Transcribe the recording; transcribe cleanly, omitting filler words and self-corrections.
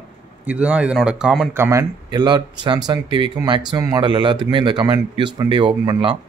இதுதான் இதனோட common command. எல்லா சாம்சங் டிவிக்கும் மேக்ஸிமம் மாடல் எல்லாத்துக்குமே இந்த கமாண்ட் யூஸ் பண்ணி ஓப்பன் பண்ணலாம்.